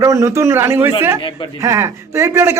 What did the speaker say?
নতুন রানিং হয়েছে। Running, একবার ডিম। হ্যাঁ, তো এই পেয়ারটা।